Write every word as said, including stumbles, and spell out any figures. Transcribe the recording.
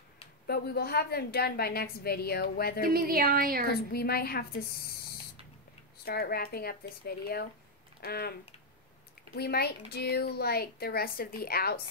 But we will have them done by next video, whether Give me the iron. Because we might have to s- start wrapping up this video. Um, we might do, like, the rest of the outside.